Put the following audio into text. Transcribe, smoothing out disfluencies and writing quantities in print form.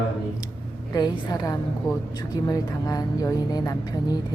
하니 레위 사람 곧 죽임을 당한 여인의 남편이.